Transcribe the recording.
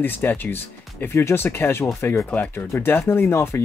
These statues, if you're just a casual figure collector, they're definitely not for